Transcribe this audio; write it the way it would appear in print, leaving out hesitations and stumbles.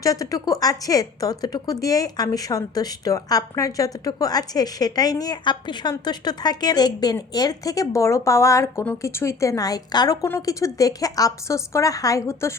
যতটুকু আছে ততটুকু দিয়েই আমি সন্তুষ্ট। আপনার যতটুকু আছে সেটাই নিয়ে আপনি সন্তুষ্ট থাকেন। দেখবেন এর থেকে বড় পাওয়া আর কোনো কিছুইতে নাই। কারো কোনো কিছু দেখে আফসোস করা, হাই হুতোষ।